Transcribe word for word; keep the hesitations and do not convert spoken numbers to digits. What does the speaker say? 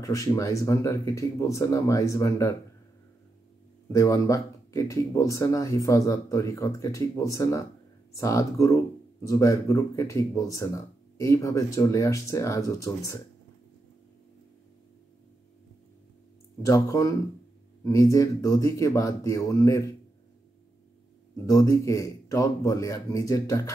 আটরশি মাইজ ভান্ডারকে ঠিক বলছে না, মাইজ ভান্ডার দেওয়ানবাগকে ঠিক বলছে না, হিফাজত তরিকতকে ঠিক বলছে না, সাদ গ্রুপ জুবায়ের গ্রুপকে ঠিক বলছে না। এইভাবে চলে আসছে, আজও চলছে। যখন নিজের দধিকে বাদ দিয়ে অন্যের দধিকে টক বলে আর নিজেরটা।